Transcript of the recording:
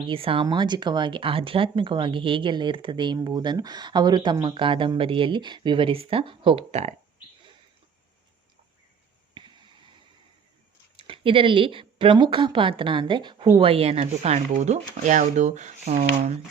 ಸಾಮಾಜಿಕವಾಗಿ, ಆಧ್ಯಾತ್ಮಿಕವಾಗಿ ಹೇಗೆಲ್ಲ ಇರ್ತದೆ ಎಂಬುದನ್ನು ಅವರು ತಮ್ಮ ಕಾದಂಬರಿಯಲ್ಲಿ ವಿವರಿಸ್ತಾ ಹೋಗ್ತಾರೆ. ಇದರಲ್ಲಿ ಪ್ರಮುಖ ಪಾತ್ರ ಅಂದರೆ ಹೂವಯ್ಯನದು ಕಾಣ್ಬೋದು. ಯಾವುದು?